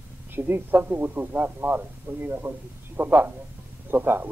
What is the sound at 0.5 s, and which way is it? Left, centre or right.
A man's voice, right.